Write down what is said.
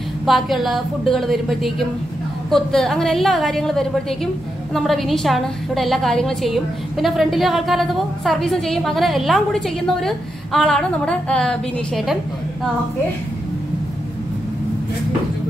ബാക്കിയുള്ള ഫുഡുകൾ വരുമ്പോഴത്തേക്കും കൊത്ത്, അങ്ങനെ എല്ലാ കാര്യങ്ങളും വരുമ്പോഴത്തേക്കും നമ്മുടെ വിനീഷാണ് ഇവിടെ എല്ലാ കാര്യങ്ങളും ചെയ്യും. പിന്നെ ഫ്രണ്ടിലെ ആൾക്കാരത് സർവീസും ചെയ്യും. അങ്ങനെ എല്ലാം കൂടി ചെയ്യുന്ന ഒരു ആളാണ് നമ്മുടെ ബിനീഷ് ഏട്ടൻ. ഓക്കെ.